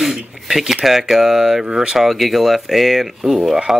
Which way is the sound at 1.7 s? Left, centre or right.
Centre.